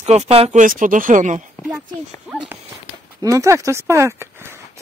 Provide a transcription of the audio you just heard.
Wszystko w parku jest pod ochroną. No tak, to jest park.